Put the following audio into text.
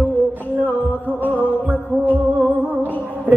ลูกหล่อเขาออกมาโค